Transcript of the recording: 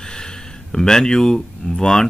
When you want